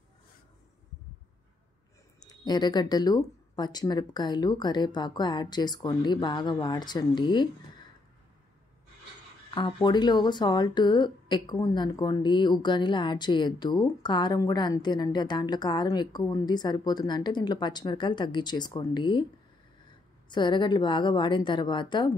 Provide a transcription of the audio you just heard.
ఎర్రగడ్డలు, పచ్చిమిరపకాయలు, కరివేపాకు యాడ్ చేసుకోండి. బాగా వాడ్చండి. ఆ పొడిలో సాల్ట్ ఎక్కువ ఉందనుకోండి ఉగ్గానిలో యాడ్ చేయొద్దు. కారం కూడా అంతేనండి. దాంట్లో కారం ఎక్కువ ఉంది సరిపోతుంది అంటే దీంట్లో పచ్చిమిరపకాయలు తగ్గించేసుకోండి. సో ఎర్రగడ్డలు బాగా వాడిన తర్వాత.